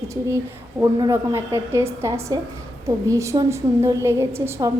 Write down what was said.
খিচুড়ি অন্যরকম একটা টেস্ট আসে। তো ভীষণ সুন্দর লেগেছে সব।